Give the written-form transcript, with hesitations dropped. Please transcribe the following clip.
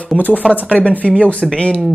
ومتوفرة تقريبا في 170.